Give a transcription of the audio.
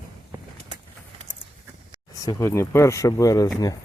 Сьогодні 1 березня.